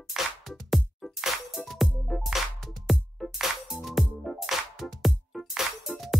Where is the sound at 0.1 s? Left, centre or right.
Centre.